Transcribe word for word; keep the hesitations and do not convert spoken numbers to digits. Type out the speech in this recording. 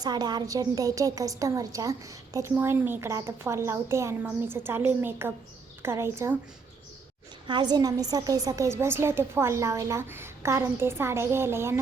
साड्या अर्जंट द्यायच्या आहे कस्टमरच्या, त्याच्यामुळे मी इकडं आता फॉल लावते आणि मम्मीचं चालू आहे मेकअप करायचं. आज आहे ना मी सकाळी सकाळीच बसले होते फॉल लावायला, कारण ते साड्या घ्यायला येणार.